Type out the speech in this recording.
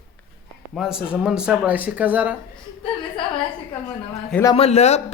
माणसाचं मन सांभाळाय शिका जरा. तुम्ही सांभाळा शिका म्हणा. हिला म्हणलं.